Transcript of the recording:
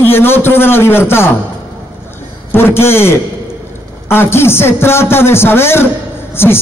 Y en otro de la libertad. Porque aquí se trata de saber si